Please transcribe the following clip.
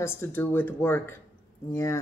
Has to do with work. Yeah.